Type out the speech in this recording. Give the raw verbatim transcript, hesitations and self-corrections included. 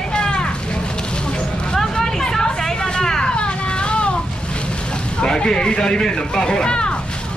哥哥，你收谁的啦？来，这意大利面两百块来。